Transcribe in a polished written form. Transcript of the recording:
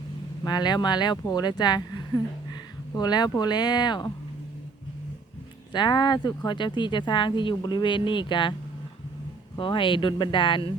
มาแล้วมาแล้วโผล่แล้วจ้า โผล่แล้วโผล่แล้ว สาธุขอเจ้าที่เจ้าทางที่อยู่บริเวณนี้กะ ขอให้ดลบันดาล